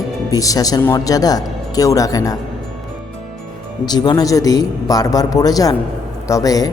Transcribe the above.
বিশ্বাসের মর্যাদা কেউ রাখে না। জীবনে যদি বারবার পড়ে যান, তবে।